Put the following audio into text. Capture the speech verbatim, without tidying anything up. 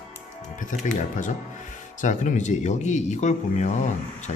베타 빼기 알파죠. 자, 그럼 이제 여기 이걸 보면, 자,